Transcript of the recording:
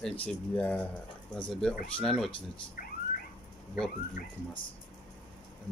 Ɛnkyɛ biara, sɛ bɛ ɔkyena ne ɔkyena akyi, wobɛkɔduru Kumasi.